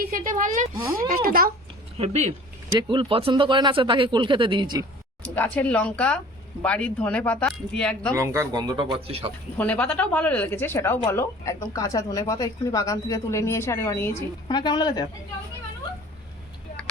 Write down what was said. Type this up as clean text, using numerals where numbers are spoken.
খেতে ভালো লাগে। একটা দাও। হেবি। যে কুল পছন্দ করে না সে তাকে কুল খেতে দিয়েছি। গাছের লঙ্কা, বাড়ির ধনে পাতা দিয়ে একদম। লঙ্কার গন্ধটা পাচ্ছি সাথে। ধনে পাতাটাও ভালো লেগেছে, সেটাও বলো। একদম কাঁচা ধনে পাতা এক্ষুনি বাগান থেকে তুলে নিয়ে এসে আরে বানিয়েছি। ওনার কেমন লেগেছে?